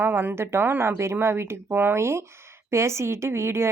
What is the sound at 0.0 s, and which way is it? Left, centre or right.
A woman's voice, right.